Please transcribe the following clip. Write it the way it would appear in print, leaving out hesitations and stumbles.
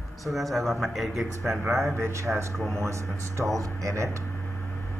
So guys, I got my 8 gigs pen drive which has Chrome OS installed in it.